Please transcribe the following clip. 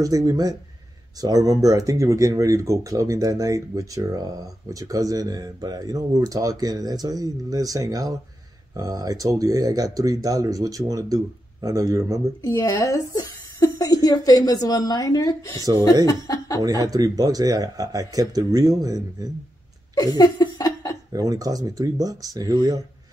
Day we met. So I remember, I think you were getting ready to go clubbing that night with your cousin, and but you know, we were talking, and that's hey, let's hang out. I told you, hey, I got $3. What you want to do? I don't know if you remember. Yes, your famous one-liner. So hey, I only had $3. Hey, I kept it real, and look at it. It only cost me $3, and here we are.